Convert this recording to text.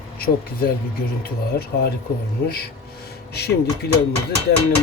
Çok güzel bir görüntü var. Harika olmuş. Şimdi pilavımızı demleme.